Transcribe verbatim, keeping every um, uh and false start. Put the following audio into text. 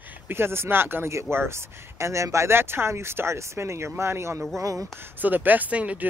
because it's not gonna get worse. And then by that time you started spending your money on the room. So the best thing to do